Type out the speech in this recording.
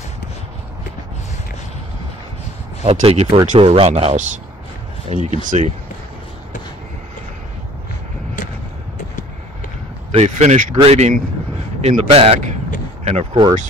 I'll take you for a tour around the house and you can see. They finished grading in the back, and of course